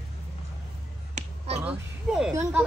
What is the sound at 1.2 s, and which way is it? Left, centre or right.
Finger snapping, right.